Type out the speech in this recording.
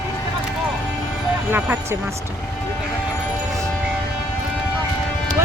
লাফাচ্ছে মাছটা।